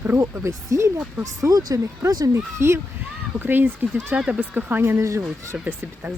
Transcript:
Про весілля, про суджених, про женихів. Українські дівчата без кохання не живуть, щоб ви собі так.